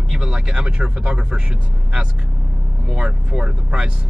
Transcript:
Even like an amateur photographer should ask more for the price.